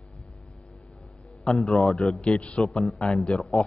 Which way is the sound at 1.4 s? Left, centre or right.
Centre.